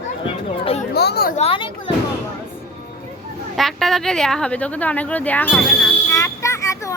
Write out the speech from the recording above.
ওই মোমোস, অনেকগুলো মোমোস। একটা তোকে দেওয়া হবে, তোকে তো অনেকগুলো দেওয়া হবে না। একটা এত।